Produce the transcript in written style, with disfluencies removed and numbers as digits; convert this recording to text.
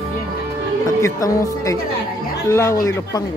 Aquí estamos en Lago de Ilopango.